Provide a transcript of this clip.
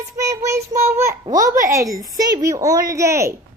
Robert and save you on the day.